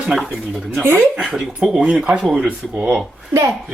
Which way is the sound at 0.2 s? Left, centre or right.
Centre.